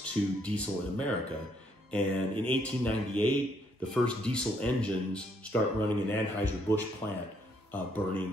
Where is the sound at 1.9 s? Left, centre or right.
Centre.